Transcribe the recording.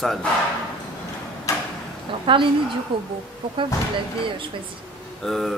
Salle. Alors parlez-nous du robot. Pourquoi vous l'avez choisi?